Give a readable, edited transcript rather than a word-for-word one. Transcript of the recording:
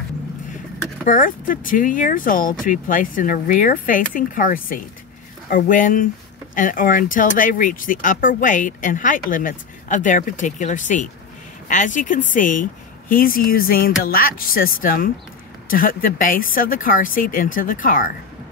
Birth to 2 years old to be placed in a rear-facing car seat, or until they reach the upper weight and height limits of their particular seat. As you can see, he's using the latch system to hook the base of the car seat into the car.